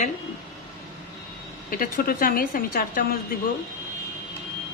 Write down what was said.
এটা ছোট চামচ, আমি 4 চামচ দিব।